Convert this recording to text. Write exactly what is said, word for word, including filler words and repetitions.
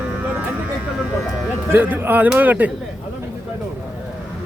ഇത് ഇത് ആ, അതിമ കെട്ടി.